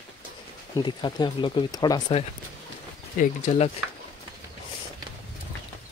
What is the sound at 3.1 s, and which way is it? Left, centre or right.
Speech, left.